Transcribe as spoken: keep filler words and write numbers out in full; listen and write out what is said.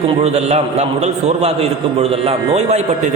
பொழுதெல்லாம், நம் உடல் சோர்வாக இருக்கும் பொழுதெல்லாம், நோய்வாய்ப்பட்டு.